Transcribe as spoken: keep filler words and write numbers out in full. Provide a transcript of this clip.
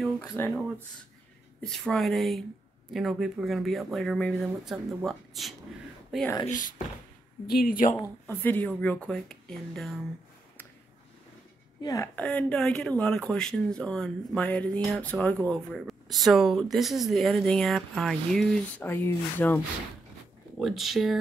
Because I know it's it's Friday, you know, people are gonna be up later, maybe they want something to watch. But yeah, I just get y'all a video real quick, and um, yeah, and I get a lot of questions on my editing app, so I'll go over it. So this is the editing app I use. I use um, Wooshare.